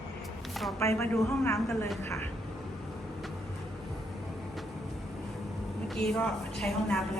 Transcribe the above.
ต่อไปมาดูห้องน้ำกันเลยค่ะ เมื่อกี้ก็ใช้ห้องน้ำไปแล้ว